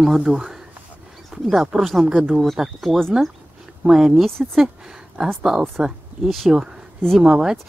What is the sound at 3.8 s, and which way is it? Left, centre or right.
Speech, centre.